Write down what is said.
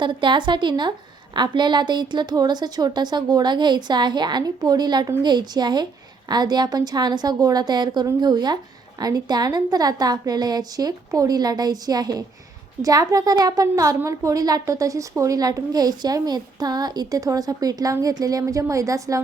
तर त्यासाठी ना आपल्याला आता इथलं थोडंसं छोटासा गोळा घ्यायचा आहे आणि पोळी लाटून घ्यायची आहे. आधी आपण छान असा गोळा तयार करून घेऊया आणि त्यानंतर आता आपल्याला याची एक पोळी लाटायची आहे. ज्या प्रकारे आपण नॉर्मल पोळी लाटतो तशीच पोळी लाटून घ्यायची आहे. मी इथे थोडासा पीठ लावून घेतलेले आहे, म्हणजे मैदाच लावून.